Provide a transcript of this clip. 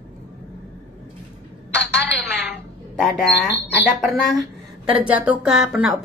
Tak ada, ma'am. Tak ada. Ada pernah terjatuhkah? Pernah.